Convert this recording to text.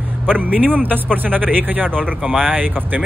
पर मिनिमम 10% अगर $1000 कमाया है एक हफ्ते में।